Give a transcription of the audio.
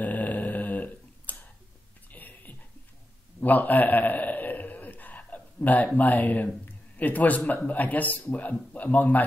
Well, it was, I guess, among my